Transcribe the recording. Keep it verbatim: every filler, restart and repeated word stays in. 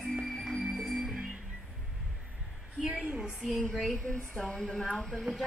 Here you will see engraved in stone the mouth of the